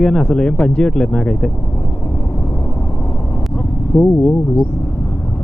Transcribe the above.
కానీ అసలు ఏం పని చేయట్లేదు నాకైతే. ఓ ఓ ఓ.